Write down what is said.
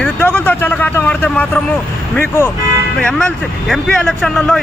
నిరుద్యోగులతో చెలగాటం ఆడితే మాత్రము మీకు ఎంపీ ఎలక్షన్లలో.